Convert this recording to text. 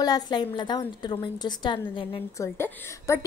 ஸ்லைமில் தான் வந்துட்டு ரொம்ப இன்ட்ரெஸ்ட்டாக இருந்தது என்னன்னு சொல்லிட்டு. பட்.